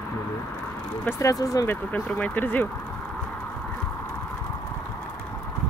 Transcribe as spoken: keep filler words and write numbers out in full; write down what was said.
Păstrează zâmbetul pentru mai târziu.